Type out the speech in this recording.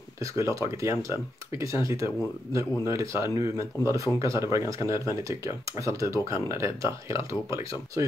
det skulle ha tagit egentligen. Vilket känns lite onödigt så här nu, men om det hade funkat så hade det varit ganska nödvändigt tycker jag. Eftersom att det då kan rädda hela alltihopa liksom. Så.